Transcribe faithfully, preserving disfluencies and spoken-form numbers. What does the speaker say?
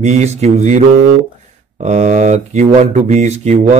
B is Q zero, Q one to B is Q one.